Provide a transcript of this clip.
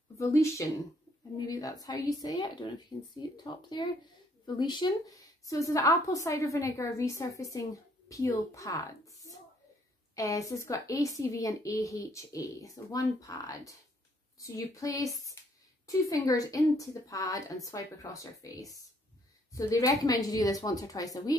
Volition. And maybe that's how you say it. I don't know if you can see it top there. Volition. So this is apple cider vinegar resurfacing peel pads. So it's got ACV and AHA. So one pad. So you place two fingers into the pad and swipe across your face. So they recommend you do this once or twice a week.